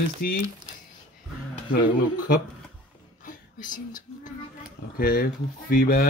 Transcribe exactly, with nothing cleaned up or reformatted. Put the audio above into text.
Tea. Got a little cup. Okay, Feebas.